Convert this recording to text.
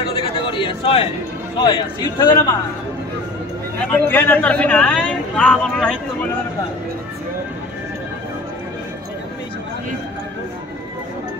De categoría, eso es, así ustedes nada más. Se mantiene hasta el final, ¿eh? Vámonos la gente buena de verdad.